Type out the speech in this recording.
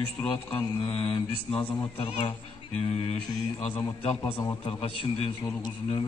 Уюштуруп аткан биздин азаматтарга, ошо азамат, жалпы азаматтарга чын ден соолук, узун өмүр.